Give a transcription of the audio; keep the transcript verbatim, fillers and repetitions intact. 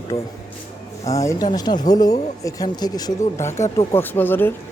International হলেও এখান থেকে শুধু ঢাকা টু কক্সবাজারের।